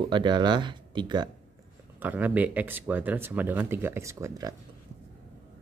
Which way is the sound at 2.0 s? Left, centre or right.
Centre.